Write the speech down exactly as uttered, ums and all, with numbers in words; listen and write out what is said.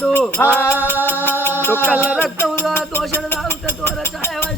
తుక్కల్ల రక్తం దోషడు తాగుతే దూర ఛాయ.